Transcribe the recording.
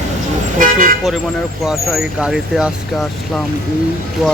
প্রচুর পরিমাণের কুয়াশা। এই গাড়িতে আজকে আসলাম, এই।